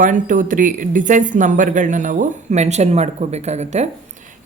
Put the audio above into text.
1, 2, 3 designs ನಂಬರ್ಗಳನ್ನ ನಾವು mention ಮಾಡ್ಕೋಬೇಕಾಗತ್ತೆ.